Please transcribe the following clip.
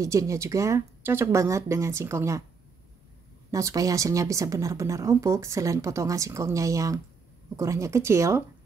Wijennya juga cocok banget dengan singkongnya. Nah, supaya hasilnya bisa benar-benar empuk, selain potongan singkongnya yang ukurannya kecil,